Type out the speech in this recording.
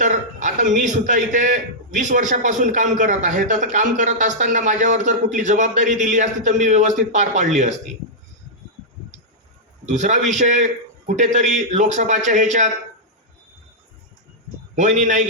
तर आता मी सुद्धा इथे 20 वर्षापासून काम करत आहे. तर काम करत असताना माझ्यावर जर कुठली जबाबदारी दिली असती तर मी व्यवस्थित पार पाडली असती. दुसरा विषय, कुठेतरी लोकसभाच्या ह्याच्यात मोहिनी नाईक.